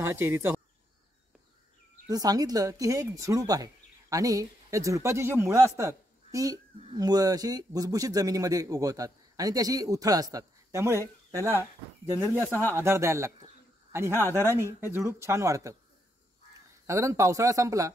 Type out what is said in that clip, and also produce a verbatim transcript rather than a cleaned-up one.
हा चेरीचा. जसं सांगितलं की हे एक झुडूप आहे आणि या झुडपाची जी मुळं असतात ती मुळं अशी भुसभुशीत जमिनीमध्ये उगवतात आणि ती अशी उथळ असतात, त्यामुळे त्याला जनरली असा हा आधार द्यायला लागतो आणि ह्या आधाराने हे झुडूप छान वाढतं. साधारण पावसाळा संपला.